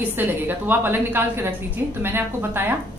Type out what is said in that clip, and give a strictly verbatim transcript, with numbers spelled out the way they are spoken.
किससे लगेगा, तो वो आप अलग निकाल के रख लीजिए। तो मैंने आपको बताया।